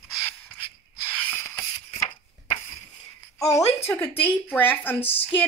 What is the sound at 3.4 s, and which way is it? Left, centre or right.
Speech, left.